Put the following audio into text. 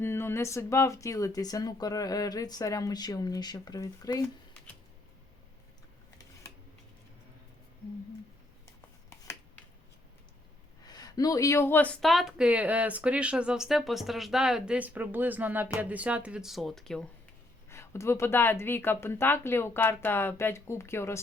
Ну, не судьба втілитися. Ну, рицаря мечів мені ще привідкрий. Мгм. Ну, і його статки, скоріше за все, постраждають десь приблизно на 50%. От випадає двійка пентаклів, карта 5 кубків.